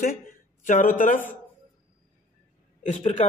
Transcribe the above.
चारों तरफ इस प्रकार।